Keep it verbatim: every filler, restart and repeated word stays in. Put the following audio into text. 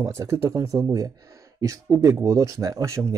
Crypto.com informuje, iż w ubiegłoroczne osiągnięcia.